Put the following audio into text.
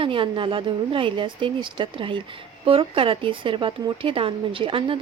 आणि अन्नाला धरून राहिल्यास ते निसटत राहील. परोपकारातील सर्वात मोठे दान म्हणजे अन्नदान.